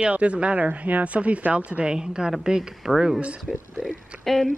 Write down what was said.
Doesn't matter. Yeah, Sophie fell today and got a big bruise. Yeah, it's right there. And